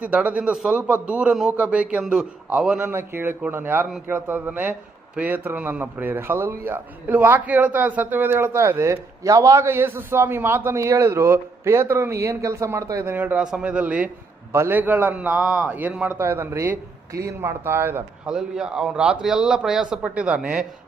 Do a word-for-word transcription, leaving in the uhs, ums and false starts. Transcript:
ದಡದಿಂದ ಸ್ವಲ್ಪ ದೂರ ನೂಕಬೇಕೆಂದು ಅವನನ್ನು ಕೇಳಿಕೊಂಡನು. ಯಾರನ್ನು ಕೇಳ್ತಾ ಇದ್ದಾನೆ? ಪೇತ್ರನನ್ನ ಪ್ರಿಯರೇ. ಹಲ್ಲೆಲೂಯ. ಇಲ್ಲಿ ವಾಕ್ಯ ಹೇಳ್ತಾ ಇದೆ, ಸತ್ಯವೇದ ಹೇಳ್ತಾ ಇದೆ, ಯಾವಾಗ ಯೇಸು ಸ್ವಾಮಿ ಮಾತನ್ನು ಹೇಳಿದ್ರು, ಪೇತ್ರನು ಏನು ಕೆಲಸ ಮಾಡ್ತಾ ಇದ್ದಾನೆ ಹೇಳ್ರಿ? ಆ ಸಮಯದಲ್ಲಿ ಬಲೆಗಳನ್ನ ಏನು ಮಾಡ್ತಾ ಇದ್ದಾನೆ ರೀ? ಕ್ಲೀನ್ ಮಾಡ್ತಾ ಇದ್ದಾನೆ. ಹಲ್ಲೆಲೂಯ. ಅವನು ರಾತ್ರಿ ಎಲ್ಲ ಪ್ರಯಾಸ ಪಟ್ಟಿದ್ದಾನೆ.